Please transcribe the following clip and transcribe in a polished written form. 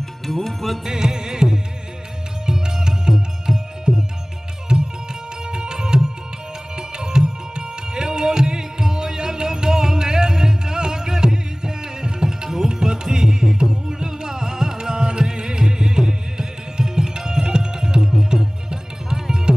રૂપ તે. એ ઓલી કોયલ બોલે ને જાગરી જે રૂપથી ગુણવાલા રે.